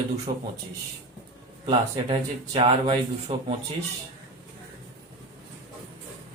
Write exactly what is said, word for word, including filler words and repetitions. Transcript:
দুশো পঁচিশ প্লাস এটা হচ্ছে চার বাই দুশো পঁচিশ।